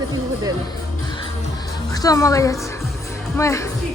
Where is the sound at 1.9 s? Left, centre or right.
Centre.